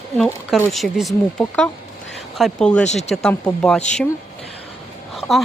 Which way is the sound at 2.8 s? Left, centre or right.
Left.